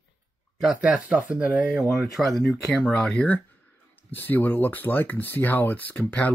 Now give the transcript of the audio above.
Got that stuff in today. I wanted to try the new camera out here and see what it looks like and see how it's compatible.